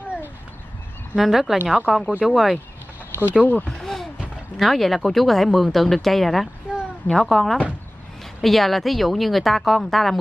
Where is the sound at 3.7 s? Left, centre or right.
Centre.